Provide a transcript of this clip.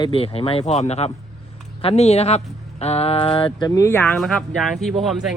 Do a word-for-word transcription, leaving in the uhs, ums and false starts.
เบรกให้ไหมพร้อมนะครับ คันนี้นะครับอ่าจะมียางนะครับ ยางที่พร้อมใช้